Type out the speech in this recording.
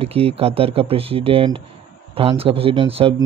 की, कतार का प्रेसिडेंट, फ्रांस का प्रेसिडेंट सब।